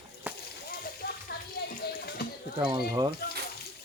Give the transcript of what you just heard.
এটা আমার ঘর।